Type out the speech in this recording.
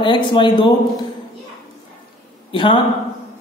X Y दो यहाँ।